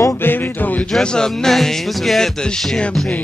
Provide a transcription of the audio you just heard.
Oh, baby, don't you dress up nice, forget the champagne.